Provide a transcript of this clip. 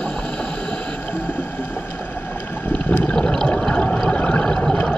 (no speech)